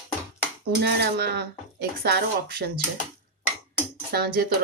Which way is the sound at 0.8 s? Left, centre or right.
Right.